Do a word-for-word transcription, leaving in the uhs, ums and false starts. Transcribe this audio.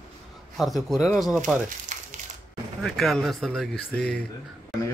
Θα έρθει ο κουρέρας να τα πάρει. Ε, καλά στο λογιστή.